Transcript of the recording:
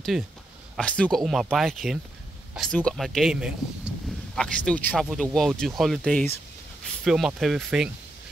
Do. I still got all my biking, I still got my gaming, I can still travel the world, do holidays, film up everything.